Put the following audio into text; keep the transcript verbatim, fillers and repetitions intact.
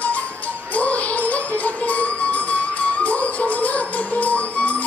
वो है नटखट, वो जमुना तट।